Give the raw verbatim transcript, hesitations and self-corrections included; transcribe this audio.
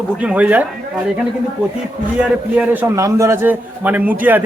Booking হয়ে যায়। আর এখানে কিন্তু প্রতি প্লেয়ারে প্লেয়ারে সব নাম ধরা আছে, মানে মুটিয়াতে।